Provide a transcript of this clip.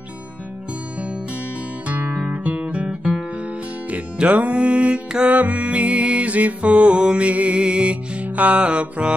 It don't come easy for me, I'll